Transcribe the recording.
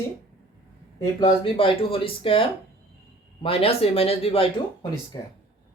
A plus B by two whole square minus A minus B by two whole square.